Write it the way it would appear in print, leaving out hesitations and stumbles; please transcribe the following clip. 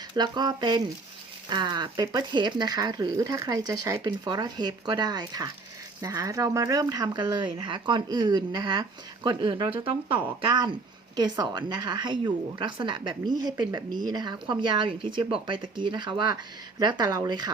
แล้วก็เป็น paper tape นะคะ หรือถ้าใครจะใช้เป็น floral tape ก็ได้ค่ะนะคะเรามาเริ่มทำกันเลยนะคะ ก่อนอื่นนะคะ ก่อนอื่นเราจะต้องต่อก้านเกสรนะคะ ให้อยู่ลักษณะแบบนี้ให้เป็นแบบนี้นะคะ ความยาวอย่างที่เจี๊ยบบอกไปตะกี้นะคะว่า แล้วแต่เราเลยค่ะ